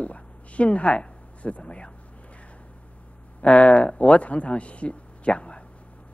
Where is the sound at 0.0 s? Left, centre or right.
Left.